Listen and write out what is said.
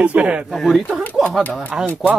Favorito arrancou a roda lá. Arrancou a